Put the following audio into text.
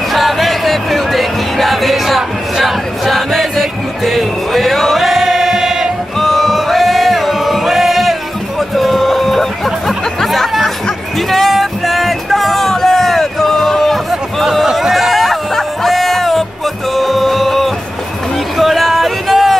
Jamais écouté, qui n'avait jamais écouté. Ohé, ohé, ohé, ohé, le poteau. Une flèche dans le dos. Ohé, ohé, au poteau. Nicolas, une.